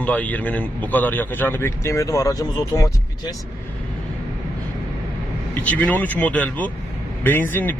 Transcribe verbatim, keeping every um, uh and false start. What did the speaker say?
Hyundai yirminin bu kadar yakacağını beklemiyordum. Aracımız otomatik vites. iki bin on üç model bu. Benzinli.